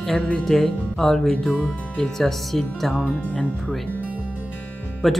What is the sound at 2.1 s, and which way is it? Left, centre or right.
Speech, centre.